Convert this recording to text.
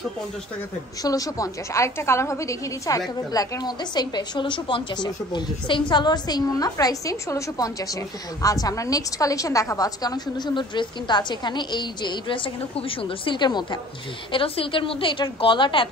50 টাকা থাকবে। 1650। আরেকটা কালার হবে, দেখিয়ে দিচ্ছি। আরেকটা হবে ব্ল্যাক এর মধ্যে, same price 1650। 1650। Same salwar, same ওড়না, প্রাইস সেম 1650। আচ্ছা, আমরা নেক্সট কালেকশন দেখাবো। আজকে অনেক সুন্দর সুন্দর ড্রেস কিন্তু আছে এখানে। এই যে এই ড্রেসটা কিন্তু খুবই সুন্দর, সিল্কের মধ্যে। এটা সিল্কের মধ্যে, এটার গলাটা এত